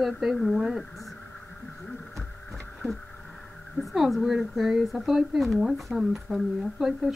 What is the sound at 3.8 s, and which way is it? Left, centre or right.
Speech, centre.